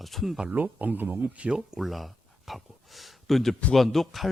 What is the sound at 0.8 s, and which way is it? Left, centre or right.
Speech, right.